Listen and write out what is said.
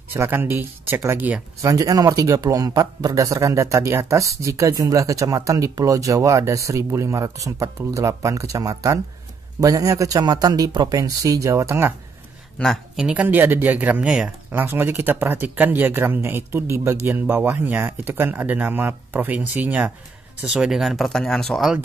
Silakan dicek lagi ya. Selanjutnya nomor 34, berdasarkan data di atas, jika jumlah kecamatan di Pulau Jawa ada 1.548 kecamatan, banyaknya kecamatan di Provinsi Jawa Tengah. Nah, ini kan dia ada diagramnya ya. Langsung aja kita perhatikan diagramnya itu di bagian bawahnya, itu kan ada nama provinsinya. Sesuai dengan pertanyaan soal.